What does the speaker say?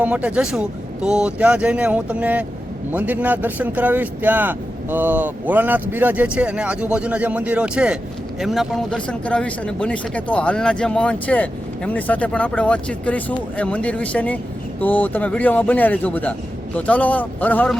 માટે જશું તો ત્યાં જઈને હું તમને મંદિરના દર્શન કરાવીશ. ત્યાં ભોળાનાથ બિરાજે છે અને આજુબાજુના જે મંદિરો છે એમના પણ હું દર્શન કરાવીશ અને બની શકે તો હાલના જે મહંત છે એમની સાથે પણ આપણે વાતચીત કરીશું એ મંદિર વિશેની. તો તમે વિડીયોમાં બન્યા રહેજો બધા. તો ચાલો, હર હર.